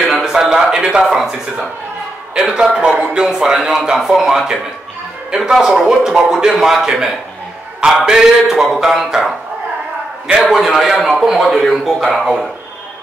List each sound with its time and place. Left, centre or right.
0.2 s a sound: centre
1.0 s a man's voice: centre
10.2 s a man's voice: right
10.5 s a man's voice: centre